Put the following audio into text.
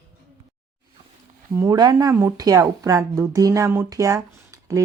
મૂળાના મુઠિયા ઉપરાંત દૂધીના મુઠિયા.